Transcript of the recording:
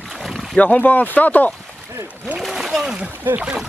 じゃあ本番スタート。本番。